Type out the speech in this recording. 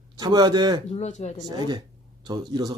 참아야 돼. 눌러줘야 되나요? 세게. 저 일어서.